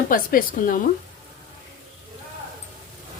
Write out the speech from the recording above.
పసుపు వేసుకుందాము.